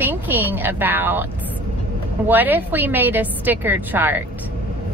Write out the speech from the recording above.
Thinking about what if we made a sticker chart?